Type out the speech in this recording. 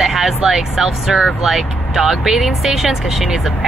It has like self-serve like dog bathing stations because she needs a